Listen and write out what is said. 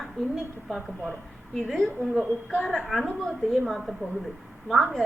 இன்னைக்கு பார்க்க போகிறோம். இது உங்கள் உட்கார அனுபவத்தையே மாற்ற போகுது. வாங்க.